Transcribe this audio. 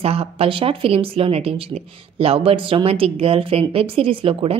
సహా పలు షార్ట్ ఫిలిమ్స్లో నటించింది. Love birds, romantic girl friend web సిరీస్లో కూడా.